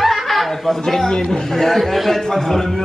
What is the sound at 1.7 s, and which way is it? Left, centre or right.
A woman's voice, centre.